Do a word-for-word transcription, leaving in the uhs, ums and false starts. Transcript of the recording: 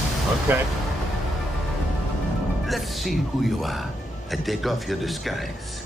Okay. Let's see who you are. I take off your disguise.